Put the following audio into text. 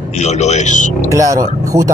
No lo es. Claro, justamente.